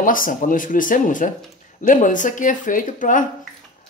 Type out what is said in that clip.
Maçã, para não escurecer muito, certo? Lembrando, isso aqui é feito para